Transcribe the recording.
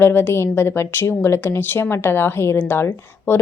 தொடர்வது என்பது பற்றி உங்களுக்கு நிச்சயமற்றதாக இருந்தால், ஒரு.